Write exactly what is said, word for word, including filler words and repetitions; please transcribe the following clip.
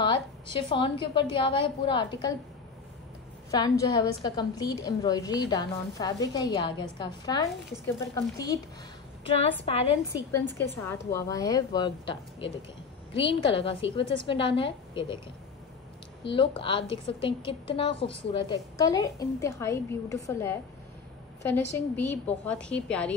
बाद शिफॉन के ऊपर दिया हुआ है पूरा आर्टिकल। फ्रंट जो है वो इसका complete embroidery done on fabric है। ये आ गया इसका फ्रंट, जिसके ऊपर complete transparent sequence के साथ हुआ हुआ है वर्क डन। ये देखें, ग्रीन कलर का सीक्वेंस इसमें डन है। ये देखें लुक आप देख सकते हैं कितना खूबसूरत है। कलर इंतहाई ब्यूटीफुल है, फिनिशिंग भी बहुत ही प्यारी।